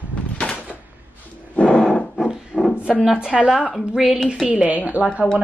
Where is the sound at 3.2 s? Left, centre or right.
Centre.